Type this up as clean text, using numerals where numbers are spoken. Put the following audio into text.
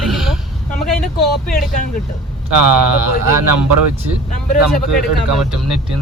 നമുക്ക് അതിന്റെ കോപ്പി എടുക്കാൻ കിട്ടും. ആ നമ്പർ വെച്ച് നമുക്ക് എടുക്കാൻ പറ്റും. നെറ്റിൽ.